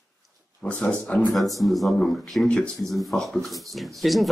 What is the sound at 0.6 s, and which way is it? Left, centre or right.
Speech, centre.